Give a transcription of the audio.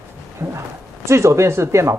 最左边是电脑。